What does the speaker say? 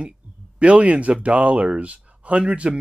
Billions of dollars, hundreds of